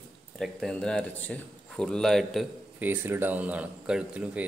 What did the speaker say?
രക്തചന്ദനം അരച്ച് ഫുള്ളായിട്ട് ഫേസിലിടാവുന്നതാണ്. കഴുത്തിലും.